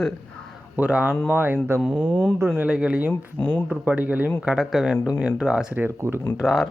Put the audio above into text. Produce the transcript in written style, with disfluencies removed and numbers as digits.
ஒரு ஆன்மா இந்த மூன்று நிலைகளையும் மூன்று படிகளையும் கடக்க வேண்டும் என்று ஆசிரியர் கூறுகின்றார்.